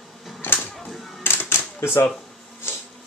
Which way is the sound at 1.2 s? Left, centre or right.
Left.